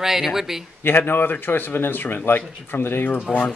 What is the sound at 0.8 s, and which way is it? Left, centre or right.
Speech, left.